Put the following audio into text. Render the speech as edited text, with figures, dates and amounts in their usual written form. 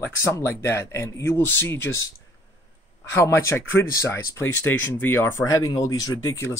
Like something like that. And you will see just how much I criticize PlayStation VR for having all these ridiculous